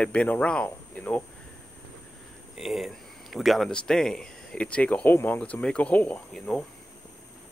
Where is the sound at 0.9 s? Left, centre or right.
Centre.